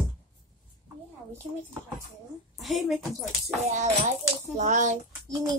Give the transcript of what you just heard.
Yeah, we can make a part two. I hate making part two. Yeah, I like it slime. You mean